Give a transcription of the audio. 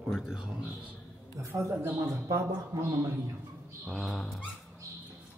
Where the holiness? The Father and the Mother, Baba, Mama Maria. Wow.